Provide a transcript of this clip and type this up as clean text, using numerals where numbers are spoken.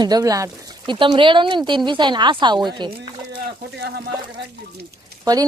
ડબલા એ તમે રેડો નહીં ને તેને બિસાઈને આશા હોય કે. ખોટી આશા મારે રાખી. પડી.